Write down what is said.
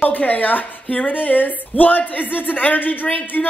Okay, here it is. What? Is this an energy drink? You